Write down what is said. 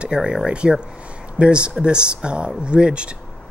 Area right here. There's this ridged